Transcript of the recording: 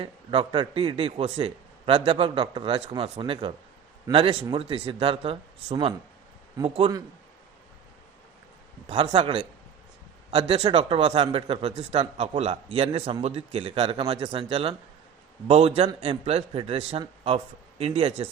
Doctor TD. कोसे, प्राध्यापक doctor राजकुमार सोनेकर, नरेश मूर्ती, सिद्धार्थ सुमन, मुकुंद भारसाकळे, अध्यक्ष डॉक्टर बाबासाहेब आंबेडकर प्रतिष्ठान अकोला यांनी संबोधित केले. कार्यक्रमाचे संचालन बहुजन employees federation of इंडियाचे.